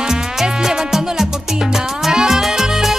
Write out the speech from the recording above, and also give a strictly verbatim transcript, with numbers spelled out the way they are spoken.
Es levantando la cortina. Ay.